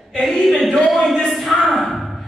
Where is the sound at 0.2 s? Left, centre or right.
Centre.